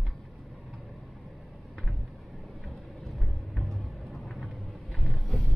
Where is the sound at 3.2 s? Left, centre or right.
Centre.